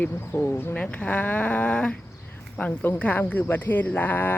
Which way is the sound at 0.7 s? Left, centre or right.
Centre.